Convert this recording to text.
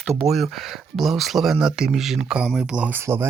Тобою, благословенна ти між жінками, благословенний.